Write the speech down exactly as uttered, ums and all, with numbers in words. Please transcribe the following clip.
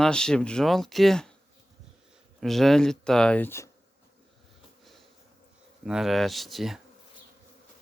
Наші бджолки вже літають. Нарешті.